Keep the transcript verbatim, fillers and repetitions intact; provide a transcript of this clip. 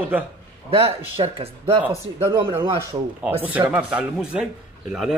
ده ده الشركس، ده آه. فصيل، ده نوع من أنواع الشعور. بس آه بص يا جماعة بتعلموه إزاي العلامة.